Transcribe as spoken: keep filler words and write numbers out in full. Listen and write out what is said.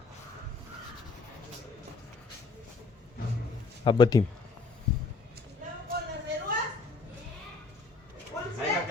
આ બધી.